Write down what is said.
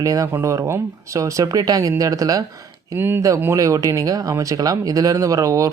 வெளியே தான் கொண்டு வருவோம். ஸோ செப்டி டேங்க் இந்த இடத்துல இந்த மூளை ஒட்டி நீங்கள் அமைச்சிக்கலாம். இதிலேருந்து வர ஓவர்